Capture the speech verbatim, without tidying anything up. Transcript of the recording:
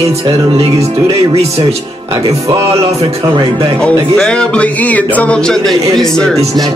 And tell them niggas do they research. I can fall off and come right back. Oh, like family E and tell them check their research.